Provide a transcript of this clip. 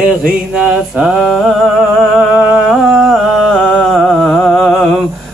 רינתם.